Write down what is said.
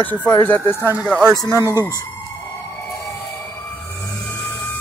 Fires at this time. We got an arson on the loose.